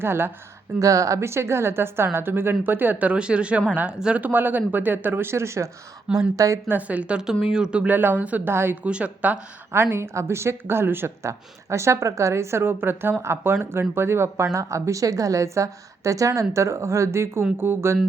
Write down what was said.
घाला. अभिषेक घालत असताना तुम्ही गणपती अथर्वशीर्ष म्हणा. जर तुम्हाला गणपती अथर्वशीर्ष म्हणता येत नसेल तर तुम्ही यूट्यूबला लावूनसुद्धा ऐकू शकता आणि अभिषेक घालू शकता. अशा प्रकारे सर्वप्रथम आपण गणपती बाप्पांना अभिषेक घालायचा. त्याच्यानंतर हळदी कुंकू गंध.